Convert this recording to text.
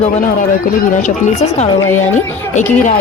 दोघं नवरा बायकोनी बिना चपलीचंच काळूबाई आणि एकविरा.